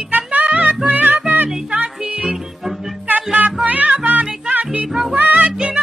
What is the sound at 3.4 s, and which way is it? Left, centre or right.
Music, right.